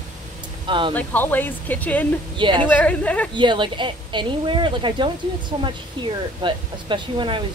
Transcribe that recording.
Like hallways, kitchen, yes. Anywhere in there? Yeah, like anywhere. Like I don't do it so much here, but especially when I was